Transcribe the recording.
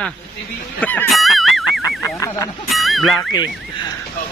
Blackie.